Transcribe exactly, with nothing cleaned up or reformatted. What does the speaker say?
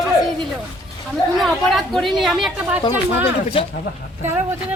ফাঁসিয়ে দিল। আমি কোনো অপরাধ করিনি, আমি একটা বাচ্চার মা, তেরো বছরের।